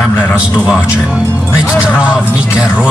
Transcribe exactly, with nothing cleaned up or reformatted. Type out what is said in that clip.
Zemlje razduvače, med travnike.